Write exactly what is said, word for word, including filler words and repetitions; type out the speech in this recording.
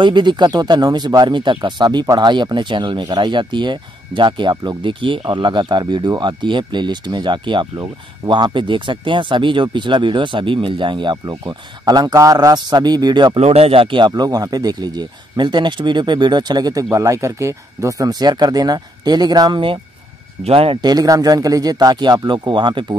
कोई भी दिक्कत होता है नौवीं से बारहवीं तक का सभी पढ़ाई अपने चैनल में कराई जाती है, जाके आप लोग देखिए। और लगातार वीडियो आती है, प्लेलिस्ट में जाके आप लोग वहां पे देख सकते हैं। सभी जो पिछला वीडियो है सभी मिल जाएंगे आप लोग को। अलंकार, रस सभी वीडियो अपलोड है, जाके आप लोग वहां पे देख लीजिए। मिलते हैं नेक्स्ट वीडियो पे। वीडियो अच्छा लगे तो एक बार लाइक करके दोस्तों में शेयर कर देना। टेलीग्राम में join Telegram join कर लीजिए ताकि आप लोग को वहाँ पे।